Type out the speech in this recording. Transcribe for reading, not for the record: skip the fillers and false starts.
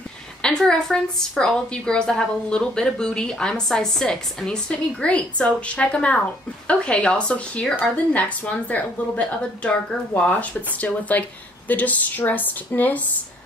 And for reference, for all of you girls that have a little bit of booty, I'm a size 6 and these fit me great, so check them out. Okay, y'all, so here are the next ones. They're a little bit of a darker wash, but still with like the distressedness.